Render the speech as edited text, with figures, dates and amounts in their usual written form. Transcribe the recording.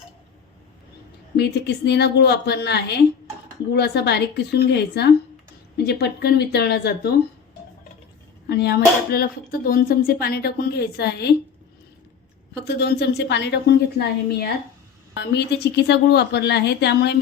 मी इथे किसणीला गूळ वापरणार आहे. गूळ असा बारीक किसून घ्यायचा, म्हणजे पटकन वितळला जातो. आणि यामध्ये आपल्याला फक्त 2 चमचे पाणी टाकून घ्यायचं आहे. फक्त 2 चमचे पाणी टाकून घेतलं आहे मी यात. मी इथे चिकीचा गूळ वापरला आहे, त्यामुळे.